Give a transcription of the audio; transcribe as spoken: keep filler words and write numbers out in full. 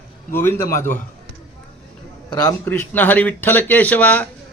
Govind Madhava. Ramakrishna Hari Vitthal Keshava.